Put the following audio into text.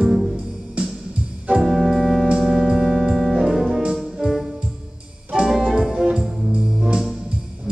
(no speech)